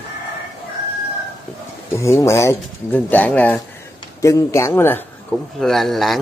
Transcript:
Hiện mẹ tình trạng là chân cẳng nè cũng là lạng.